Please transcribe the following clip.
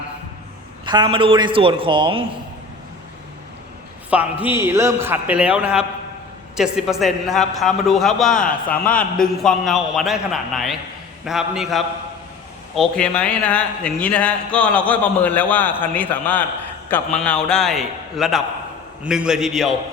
พามาดูในส่วนของ ฝั่งที่เริ่มขัดไปแล้วนะครับ 70%นะครับ พามาดูครับว่าสามารถดึงความเงาออกมาได้ขนาดไหนนะครับนี่ครับ โอเคไหมนะฮะอย่างนี้นะฮะก็เราก็ประเมินแล้วว่าคันนี้สามารถกลับมาเงาได้ระดับหนึ่งเลยทีเดียว